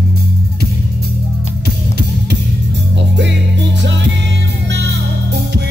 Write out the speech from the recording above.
A fateful time now.